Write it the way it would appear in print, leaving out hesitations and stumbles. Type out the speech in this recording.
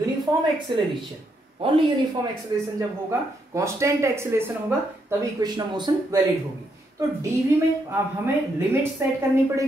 Uniform acceleration, only uniform acceleration जब होगा, constant acceleration होगा, तभी equation of motion valid होगी। तो dv में आप हमें लिमिट सेट करनी पड़ेगी।